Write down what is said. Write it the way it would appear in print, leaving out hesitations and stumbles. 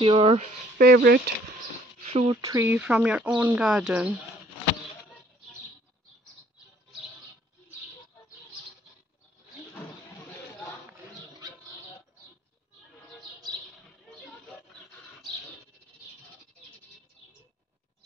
Your favorite fruit tree from your own garden.